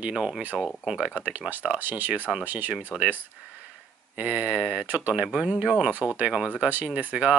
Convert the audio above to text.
りの味噌を今回買ってきました。信州産の信州味噌です。ちょっとね、分量の想定が難しいんですが、